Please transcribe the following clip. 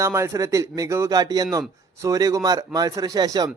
മത്സരത്തിൽ മികവ് കാട്ടിയെന്നും സൂര്യകുമാർ മത്സരശേഷം.